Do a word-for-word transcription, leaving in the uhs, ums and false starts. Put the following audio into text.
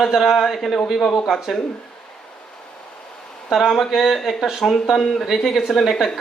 যারা এখানে অভিভাবক আছেন, তারা আমাকে একটা সন্তান রেখে গেছিলেন একটা।